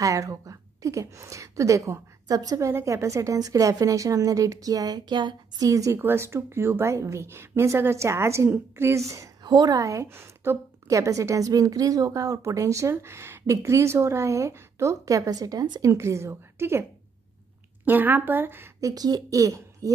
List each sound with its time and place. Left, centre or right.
0.0 s a woman's voice: right
2.6 s a woman's voice: right
5.7 s a woman's voice: right
5.9 s a woman's voice: right
9.4 s a woman's voice: right
10.0 s a woman's voice: right
15.8 s a woman's voice: right
17.8 s a woman's voice: right
18.8 s a woman's voice: right